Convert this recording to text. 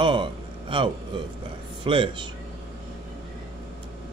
Out of thy flesh.